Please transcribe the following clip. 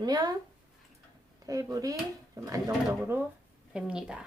테이블이 좀 안정적으로 됩니다.